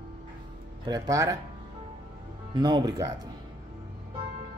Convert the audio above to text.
Prepara? Não, obrigado.